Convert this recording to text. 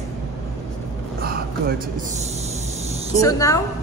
Oh God, it's so now?